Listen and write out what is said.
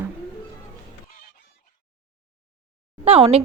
না, অনেক।